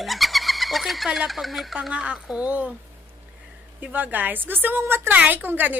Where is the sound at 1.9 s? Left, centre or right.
Centre.